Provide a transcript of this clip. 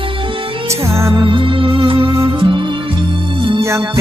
ฉันยัง